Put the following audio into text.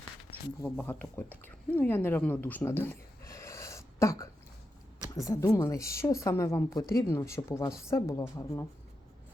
Щоб було багато котиків. Ну, я неравнодушна до них. Так, задумали, що саме вам потрібно, щоб у вас все було гарно.